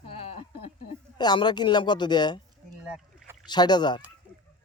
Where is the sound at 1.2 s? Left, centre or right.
Centre.